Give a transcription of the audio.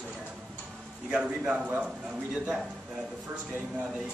They had. You got to rebound well. We did that. The first game, they